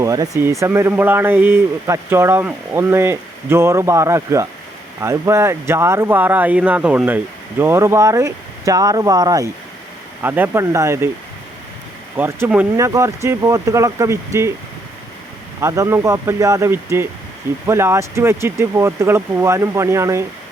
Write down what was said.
ഓരോ സീസൺ വരുമ്പോഴാണ് ഈ കച്ചവടം ഒന്ന് ജോറ് ബാറാക്കുക. അതിപ്പോൾ ജാറ് ബാറായി എന്നാണ് തോന്നുന്നത്. ജോറ് ബാറ് ചാറ് ബാറായി, അതേപ്പം ഉണ്ടായത്. കുറച്ച് മുന്നേ കുറച്ച് പോത്തുകളൊക്കെ വിറ്റ്, അതൊന്നും കുഴപ്പമില്ലാതെ വിറ്റ്. ഇപ്പോൾ ലാസ്റ്റ് വെച്ചിട്ട് പോത്തുകൾ പോവാനും പണിയാണ്.